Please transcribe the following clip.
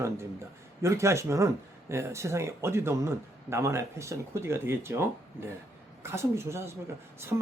원 드립니다. 이렇게 하시면은 세상에 어디도 없는 나만의 패션 코디가 되겠죠. 네. 가성비 좋지 않습니까?